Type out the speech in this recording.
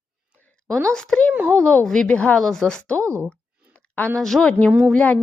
Воно стрімголов вибігало за столу, а на жодній вмовлянні.